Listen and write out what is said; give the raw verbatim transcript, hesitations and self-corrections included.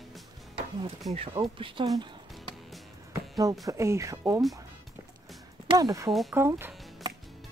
Laat ik even openstaan. Lopen we even om naar de voorkant.